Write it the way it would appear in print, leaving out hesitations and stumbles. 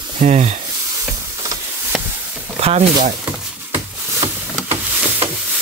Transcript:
ເອີ ພາມີບໍ່?